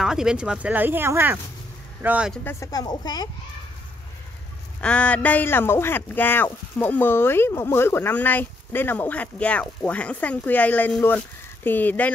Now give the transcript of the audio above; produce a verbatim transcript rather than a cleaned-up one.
Đó thì bên chị Mập sẽ lấy theo ha. Rồi chúng ta sẽ qua mẫu khác. À, đây là mẫu hạt gạo, mẫu mới, mẫu mới của năm nay. Đây là mẫu hạt gạo của hãng Sun Quy lên luôn. Thì đây.